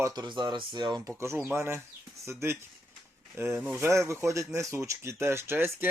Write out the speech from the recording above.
Зараз я вам покажу, у мене сидить, ну, вже виходять несучки, теж чеські.